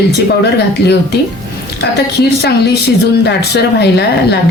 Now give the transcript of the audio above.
वेलची पावडर घातली होती. आता खीर चांगली शिजून दाटसर व्हायला लागली.